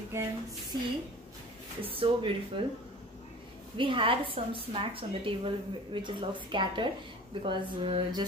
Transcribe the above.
You can see it's so beautiful. We had some snacks on the table which is like scattered because just.